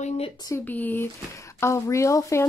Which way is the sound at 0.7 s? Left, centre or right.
Left.